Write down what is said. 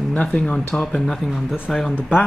Nothing on top and nothing on this side. On the back.